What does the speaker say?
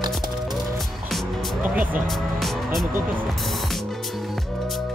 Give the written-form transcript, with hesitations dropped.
꺾였어. 발목 꺾였어.